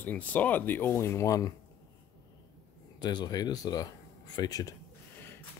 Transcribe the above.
Inside the all-in-one diesel heaters that are featured.